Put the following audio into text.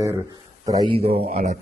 Traído a la